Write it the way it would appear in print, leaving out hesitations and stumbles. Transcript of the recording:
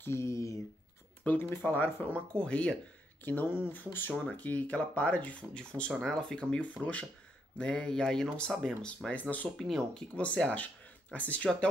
Que, pelo que me falaram, foi uma correia que não funciona, que ela para de funcionar, ela fica meio frouxa, né? E aí não sabemos. Mas na sua opinião, o que que você acha? Assistiu até